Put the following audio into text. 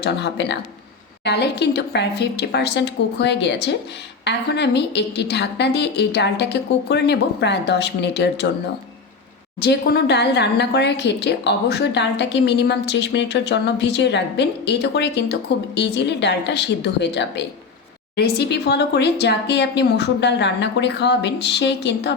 হবে না। ডালের কিন্তু প্রায় 50% কুক হয়ে গিয়েছে। এখন আমি একটি ঢাকনা দিয়ে এই ডালটাকে কুক করে নেব প্রায় 10 মিনিটের জন্য। যে কোনো ডাল রান্না করার ক্ষেত্রে অবশ্যই ডালটাকে মিনিমাম 30 মিনিটের জন্য ভিজিয়ে রাখবেন, এতে করে কিন্তু খুব ইজিলি ডালটা সিদ্ধ হয়ে যাবে। রেসিপি ফলো করে যাকে আপনি মসুর ডাল রান্না করে খাওয়াবেন সেই কিন্তু